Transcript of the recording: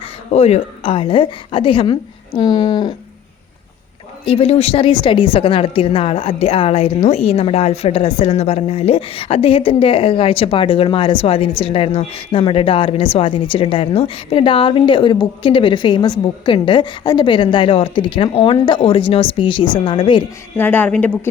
ഒരു ആൾ. അദ്ദേഹം ഇവല്യൂഷണറി സ്റ്റഡീസൊക്കെ നടത്തിയിരുന്ന ആളായിരുന്നു ഈ നമ്മുടെ ആൽഫ്രഡ് റസൽ എന്ന് പറഞ്ഞാൽ. അദ്ദേഹത്തിന്റെ കാഴ്ചപ്പാടുകളും ആരെ സ്വാധീനിച്ചിട്ടുണ്ടായിരുന്നു? നമ്മുടെ ഡാർവിനെ സ്വാധീനിച്ചിട്ടുണ്ടായിരുന്നു. പിന്നെ ഡാർവിന്റെ ഒരു ബുക്കിന്റെ പേര്, ഫേമസ് ബുക്കുണ്ട്, അതിന്റെ പേരെന്തായാലും ഓർത്തിരിക്കണം, On the Origin of Species എന്നാണ് പേര്. എന്നാൽ ഡാർവിന്റെ ബുക്കിന്റെ.